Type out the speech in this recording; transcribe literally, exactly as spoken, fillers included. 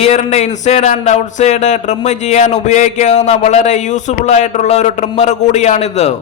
ഗിയറിന്റെ inside and outside trim ചെയ്യാൻ ഉപയോഗിക്കാവുന്ന വളരെ യൂസ്ഫുൾ ആയിട്ടുള്ള ഒരു ട്രിമ്മർ കൂടിയാണിത്.